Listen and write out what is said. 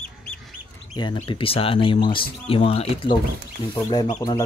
Yan, napipisaan na yung mga itlog. Yung problema ko na lang.